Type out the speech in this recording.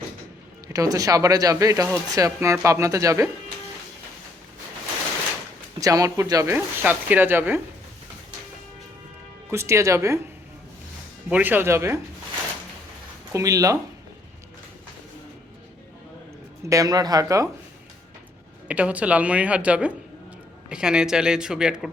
এটা হচ্ছে সাভারে যাবে, এটা হচ্ছে আপনার পাবনাতে যাবে, জামালপুর যাবে, সাতক্ষীরা যাবে, কুষ্টিয়া যাবে, বরিশাল যাবে, কুমিল্লা, ডেমরা, ঢাকা। এটা হচ্ছে লালমনিরহাট যাবে। এখানে চাইলে ছবি অ্যাড করতে।